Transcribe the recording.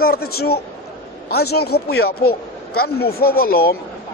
Car te chu Aizawl khawpuiah pawh kan hmu fo alawm.